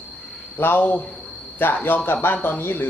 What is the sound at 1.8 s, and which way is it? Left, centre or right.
Speech, left.